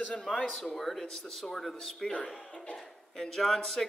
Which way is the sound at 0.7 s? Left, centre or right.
Centre.